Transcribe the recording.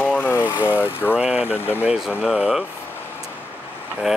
Corner of Grand and de Maisonneuve.